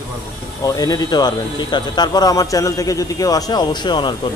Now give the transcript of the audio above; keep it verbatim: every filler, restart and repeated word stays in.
ও এনে দিতে পারবেন, ঠিক আছে। তারপর আমার চ্যানেল থেকে যদি কেউ আসে অবশ্যই অনার করবেন।